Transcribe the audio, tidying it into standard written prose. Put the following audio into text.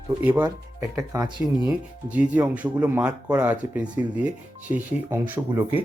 তো এবার একটা কাঁচি নিয়ে যে যে অংশগুলো মার্ক করা আছে পেন্সিল দিয়ে, সেই সেই অংশগুলোকে।